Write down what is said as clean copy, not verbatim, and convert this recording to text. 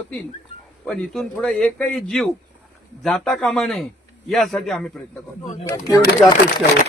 होतील, पण इथून पुढे एकही जीव जाता कामा नये यासाठी आम्ही प्रयत्न करतो. तेवढीच अपेक्षा होती.